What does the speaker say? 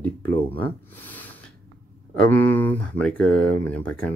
Diploma. Mereka menyampaikan.